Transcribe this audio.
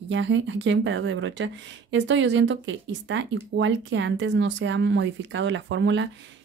Aquí hay un pedazo de brocha. Esto yo siento que está igual que antes, no se ha modificado la fórmula.